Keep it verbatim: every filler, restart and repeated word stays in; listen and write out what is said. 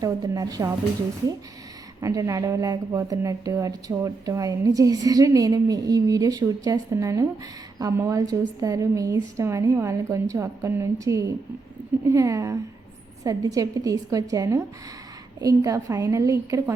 అవుతున్నారు షాపులు చూసి, అంటే నడవలేకపోతున్నట్టు అటు చూడటం అవన్నీ చేశారు. నేను మీ ఈ వీడియో షూట్ చేస్తున్నాను, అమ్మ వాళ్ళు చూస్తారు మీ ఇష్టం అని వాళ్ళని కొంచెం అక్కడి నుంచి సర్ది చెప్పి తీసుకొచ్చాను. ఇంకా ఫైనల్లీ ఇక్కడ.